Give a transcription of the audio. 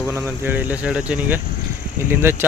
ಹೋಗೋಣ ಅಂತೇಳಿ ಇಲ್ಲೇ ಸೈಡ್ ಹಚ್ಚೀನಿ. ಈಗ ಇಲ್ಲಿಂದ.